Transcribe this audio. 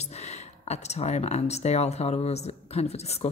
At the time, and they all thought it was kind of a disgusting.